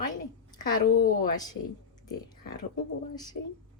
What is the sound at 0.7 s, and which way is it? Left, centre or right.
Speech, left.